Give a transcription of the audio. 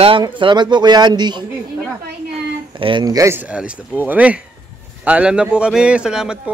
Salamat po, Kuya Andy. Ingat po, ingat. Ayan guys, alis na po kami. Alam na po kami. Salamat po.